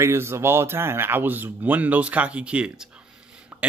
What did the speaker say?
Greatest of all time. I was one of those cocky kids.